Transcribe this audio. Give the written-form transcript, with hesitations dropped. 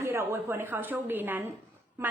ที่เราอวยพรให้เขาโชคดีนั้น